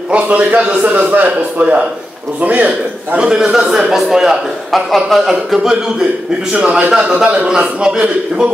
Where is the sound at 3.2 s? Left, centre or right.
Centre.